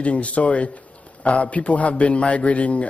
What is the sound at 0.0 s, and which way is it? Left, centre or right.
Speech, left.